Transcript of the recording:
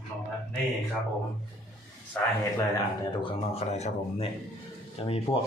นี่ครับผม สาเหตุเลยนะเดี๋ยวดูข้างนอกก็ได้ครับผมนี่จะมีพวก